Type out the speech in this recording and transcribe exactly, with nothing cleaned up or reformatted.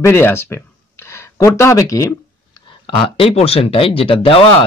বেরিয়ে আসবে। করতে হবে কি, এই পোর্শনটাই যেটা দেওয়া।